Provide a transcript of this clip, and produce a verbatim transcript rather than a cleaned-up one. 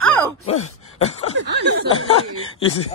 Oh. You see?